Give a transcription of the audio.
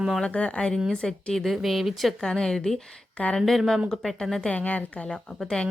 സംഭവങ്ങളൊക്കെ അരിഞ്ഞ് സെറ്റ് ചെയ്ത് വേവിച്ച് വെക്കാമെന്ന് കരുതി. കറണ്ട് വരുമ്പോൾ നമുക്ക് പെട്ടെന്ന് തേങ്ങ അരക്കാമല്ലോ. അപ്പോൾ തേങ്ങ.